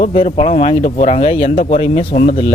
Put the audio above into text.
பேர் பழம் வாங்கிட்டு போகிறாங்க, எந்த குறையுமே சொன்னதில்லை.